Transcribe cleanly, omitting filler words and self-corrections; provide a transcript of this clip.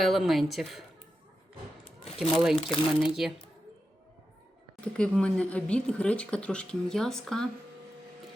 Елементів. Такі маленькі в мене є. Такий в мене обід, гречка, трошки м'яска.